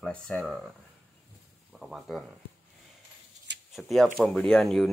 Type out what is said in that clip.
Flash sale Ramadan. Setiap pembelian unit.